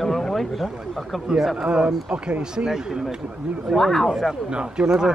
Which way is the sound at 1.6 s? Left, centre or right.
Right.